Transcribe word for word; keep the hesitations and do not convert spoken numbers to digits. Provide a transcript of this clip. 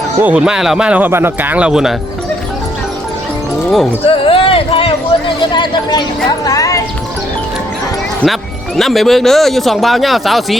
โอ้หุ่นมาแล้วมาแล้วบ้านนอกกลางเราหุ่นน่ะ โอ้ เอ้ยไทยเอาบุญจะได้จะแม่อยู่ข้างไหน นับนับไปเบิ่งเด้ออยู่สองบ่าวเหย้าสาวสี